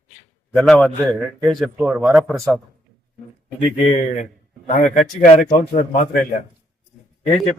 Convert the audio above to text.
இதெல்லாம் வந்து கேஜிஎஃப்க்கு ஒரு வரப்பிரசாதம். இன்னைக்கு நாங்க கட்சிக்கார கவுன்சிலர் மாத்திரம் இல்லை, கேஜிஎஃப்.